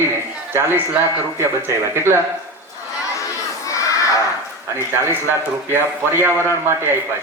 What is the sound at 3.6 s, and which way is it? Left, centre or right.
Crowd, left.